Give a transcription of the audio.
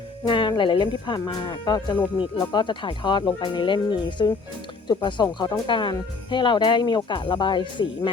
งานหลาย ๆ เล่มที่ผ่านมาก็จะรวมมิตรแล้วก็จะถ่ายทอดลงไปในเล่มนี้ ซึ่งจุดประสงค์เขาต้องการให้เราได้มีโอกาสระบายสี